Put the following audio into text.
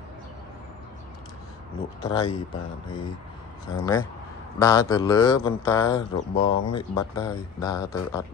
លក់ត្រីបាទហើយខាងនេះដើរទៅលើប៉ុន្តែរបងនេះបិទហើយដើរទៅអត់។